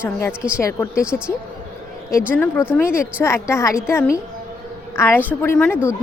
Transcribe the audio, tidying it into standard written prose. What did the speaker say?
সঙ্গে আজকে শেয়ার করতে এসেছি। এর জন্য প্রথমেই দেখছো একটা হাঁড়িতে আমি 250 পরিমাণে দুধ।